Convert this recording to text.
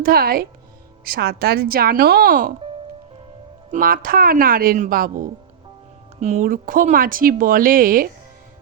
শুধায়, সাঁতার জানো? মাথা নাড়েন বাবু। মূর্খ মাঝি বলে,